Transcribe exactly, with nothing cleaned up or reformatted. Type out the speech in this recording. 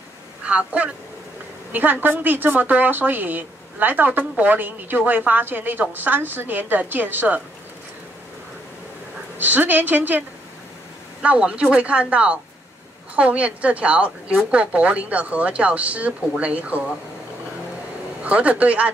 好，过了，你看工地这么多，所以来到东柏林，你就会发现那种三十年的建设，十年前建的，那我们就会看到后面这条流过柏林的河叫施普雷河，河的对岸。